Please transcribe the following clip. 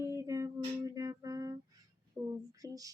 নমো নমঃ। ওম কৃষ্ণ।